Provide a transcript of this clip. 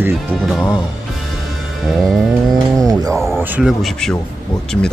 되게 이쁘구나. 오, 야, 실내 보십시오. 멋집니다.